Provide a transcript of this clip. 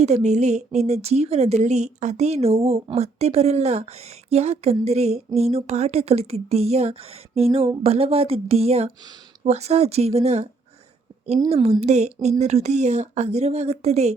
ಮೇಲೆ ನಿನ್ನ ಜೀವನದಲ್ಲಿ ಅದೇ ನೋವು ಮತ್ತೆ ಬರಲ್ಲ. ಯಾಕಂದರೆ ನೀನು ಪಾಠ ಕಲಿತಿದ್ದೀಯ, ನೀನು ಬಲವಾದಿದ್ದೀಯ. ಹೊಸ ಜೀವನ ಇನ್ನು ಮುಂದೆ ನಿನ್ನ ಹೃದಯ ಹಗುರವಾಗುತ್ತದೆ.